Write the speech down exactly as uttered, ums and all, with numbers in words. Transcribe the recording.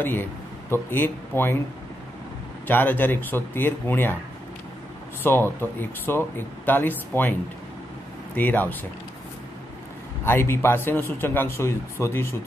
કરીએ તો એક પોઈન્ટ ચાર હજાર એકસો તેર ગુણ્યા સો, તો એકસો એકતાલીસ પોઈન્ટ તેર આવશે. આઈબી પાસેનો સૂચકાંક શોધીશું.